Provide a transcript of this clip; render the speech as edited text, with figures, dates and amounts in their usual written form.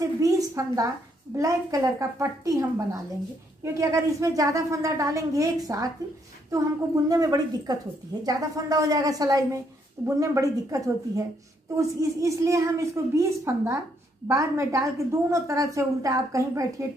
20 फंदा black colour का पट्टी हम बना लेंगे, क्योंकि अगर इसमें ज़्यादा फंदा डालेंगे एक साथ तो हमको बुनने में बड़ी दिक्कत होती है। ज़्यादा फंदा हो जाएगा सिलाई में तो बुनने में बड़ी दिक्कत होती है। तो इसलिए हम इसको 20 फंदा बाद में डाल के दोनों तरफ से उल्टा, आप कहीं बैठिए।